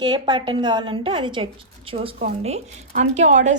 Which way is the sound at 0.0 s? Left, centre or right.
Centre.